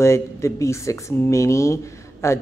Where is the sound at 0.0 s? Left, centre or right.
Centre.